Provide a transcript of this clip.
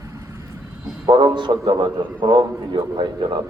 পরম শ্রদ্ধাভাজন পরম প্রিয় ভাই জনাব।